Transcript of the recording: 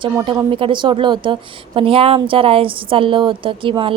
मोठ्या मम्मीकडे सोडलं होतं, पण ह्या आमच्या रायांचं चाललं होतं की मला.